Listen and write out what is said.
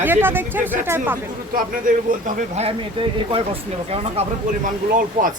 যেটা দেখছেন সেটাই পাবেন। দ্রুত আপনাদের বলতে হবে, ভাই আমি এটা এই কয়েক গজ নেবো, কেননা কাপড়ের পরিমাণগুলো অল্প আছে।